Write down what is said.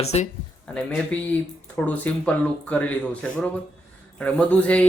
અને મેં બી થોડું સિમ્પલ લુક કરી લીધું છે, બરોબર. અને મધુ છે.